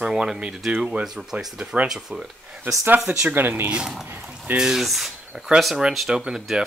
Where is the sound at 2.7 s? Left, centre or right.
Right.